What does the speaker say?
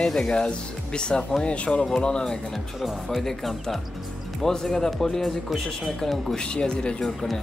دیگه از 20 افغانی انشالله بالا نمی‌کنیم، چرا فایده کمتر. باز دیگه در پالی از این کوشش می‌کنیم گوشتی از این جور کنیم.